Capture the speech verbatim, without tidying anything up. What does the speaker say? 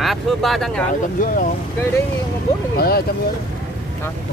À, thơm ba trăm ngàn luôn. Trăm rưỡi rồi. Cây đấy bốn mươi nghìn. Đấy, trăm rưỡi. À.